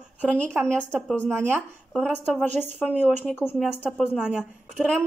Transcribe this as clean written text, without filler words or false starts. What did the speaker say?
Kronika Miasta Poznania oraz Towarzystwo Miłośników Miasta Poznania, któremu